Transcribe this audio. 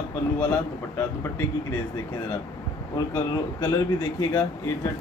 पल्लू वाला दुपट्टा, दुपट्टे की ग्रेस देखें ज़रा, और कलर भी देखिएगा।